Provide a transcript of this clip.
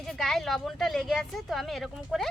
এই যে গায়ে লবণটা লেগে আছে, তো আমি এরকম করে।